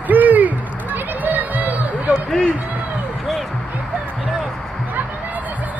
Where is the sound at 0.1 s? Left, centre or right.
Right.